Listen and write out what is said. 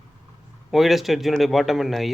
ஒய்டஸ்ட் எட்ஜினுடைய bottom என்ன?